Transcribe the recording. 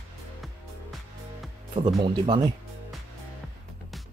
For the Maundy Bunny.